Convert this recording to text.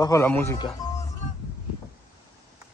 Bajo la música.